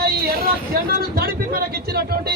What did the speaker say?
ఈ ఎర్ర జెండాను తడిపి మనకిచ్చినటువంటి.